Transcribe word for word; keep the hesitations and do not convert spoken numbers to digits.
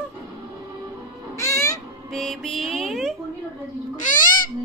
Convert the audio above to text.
Baby.